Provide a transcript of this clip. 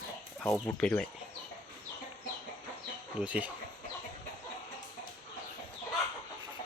เอาอาวุธไปด้วย ดูสิ